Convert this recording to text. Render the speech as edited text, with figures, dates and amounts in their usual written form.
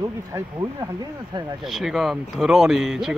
여기 잘 보이는 환경에서 촬영하셔야 돼요. 지금 드론이 지금.